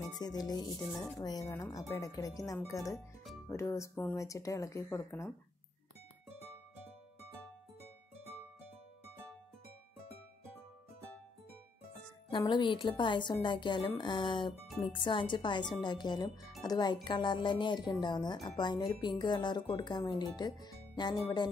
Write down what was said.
Mix ഇതിൽ ഇരുന്ന് വേവണം. അപ്പോൾ ഇടയ്ക്കിടയ്ക്ക് നമുക്കത് ഒരു സ്പൂൺ വെച്ചിട്ട് ഇളക്കി കൊടുക്കണം. നമ്മൾ വീട്ടിൽ പായസം ഉണ്ടാക്കിയാലും മിക്സ് വാങ്ങിച്ച് പായസം ഉണ്ടാക്കിയാലും അത് വൈറ്റ് കളറിൽ തന്നെയായിരിക്കും ഉണ്ടാവുന്നത്. അപ്പോൾ അതിനൊരു പിങ്ക് കളർ കൊടുക്കാൻ വേണ്ടിയിട്ട് ഞാനിവിടെ.